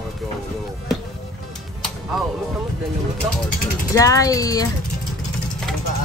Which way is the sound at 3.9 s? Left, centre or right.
Centre.